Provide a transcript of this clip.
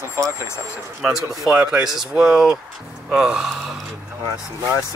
Some fireplace action. Man's got the fireplace as well. Oh. Nice and nice.